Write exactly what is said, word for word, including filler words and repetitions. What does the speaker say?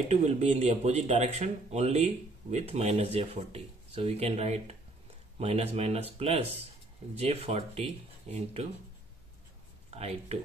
I two will be in the opposite direction only with minus J forty. So we can write minus minus plus J forty into I two.